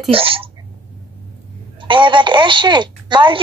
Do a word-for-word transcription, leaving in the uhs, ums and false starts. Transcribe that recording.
Ee bad eeshi maal?